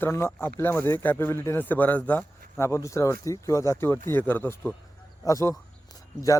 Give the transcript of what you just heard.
मित्रांनो, आपल्यामध्ये कॅपेबिलिटी नसते बऱ्याचदा आणि आपण दुसऱ्यावरती किंवा जातीवरती हे करत असतो. असो ज्या.